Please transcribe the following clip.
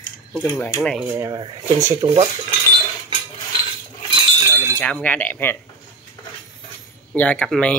Nói chung là cái này trên xe Trung Quốc. Rồi làm sao cũng khá đẹp ha. Giờ cặp này.